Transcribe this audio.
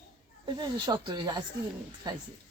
বেশি শক্ত হয়েছে, আইসক্রিম খাইছি।